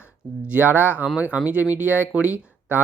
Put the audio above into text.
যারা আমি যে মিডিয়ায় করি।